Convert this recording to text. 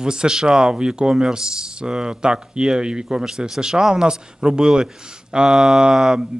В США в e-commerce, так, є і в e-commerce в США у нас робили.